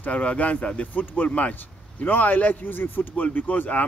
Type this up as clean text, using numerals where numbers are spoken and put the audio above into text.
Extravaganza, the football match. You know, I like using football because I'm